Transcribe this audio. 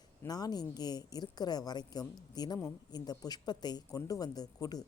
நான் இங்கே இருக்கிற வரைக்கும் தினமும் இந்த புஷ்பத்தை கொண்டு வந்து கொடு.